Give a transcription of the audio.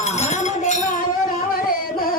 रामदेव आयो रावणेन।